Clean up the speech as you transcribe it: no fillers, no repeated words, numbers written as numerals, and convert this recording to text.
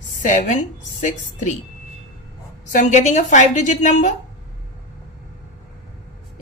763. So I'm getting a 5-digit number.